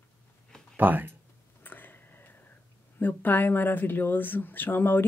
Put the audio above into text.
Pai. Meu pai é maravilhoso, chama Maurício.